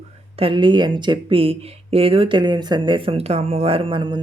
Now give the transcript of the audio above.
తల్లి అని చెప్పి ఏదో తెలియని సందేశంతో అమ్మవారు మన ముందు.